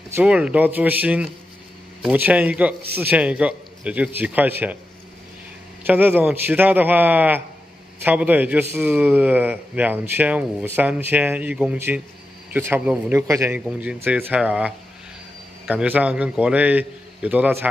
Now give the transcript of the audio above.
猪耳朵、猪心，5000一个，4000一个，也就几块钱。像这种其他的话，差不多也就是2500、3000一公斤，就差不多5、6块钱一公斤。这些菜啊，感觉上跟国内有多大差？